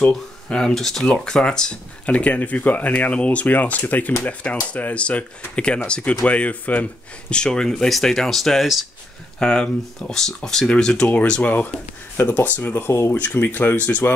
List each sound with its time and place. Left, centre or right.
0.0 s speech: centre